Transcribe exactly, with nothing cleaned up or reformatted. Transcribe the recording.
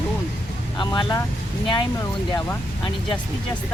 घेऊन आम्हाला न्याय मिळवून द्यावा आणि जास्तीत जास्त.